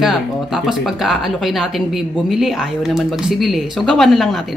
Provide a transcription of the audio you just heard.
O, tapos pagka-aalokay natin bumili, ayaw naman magsibili. So, gawa na lang natin.